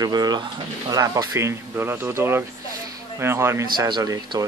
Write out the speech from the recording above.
Körülbelül a lámpafényből adódólag olyan 30%-tól.